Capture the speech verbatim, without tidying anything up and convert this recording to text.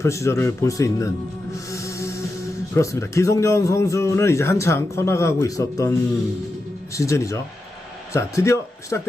시절을 볼 수 있는, 그렇습니다. 기성용 선수는 이제 한창 커나가고 있었던 시즌이죠. 자, 드디어 시작된.